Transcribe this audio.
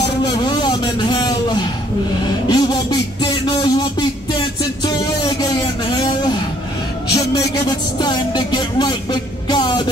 Bottle of rum in hell. You won't be dancing, no, you won't be dancing to reggae in hell. Jamaica, it's time to get right with God.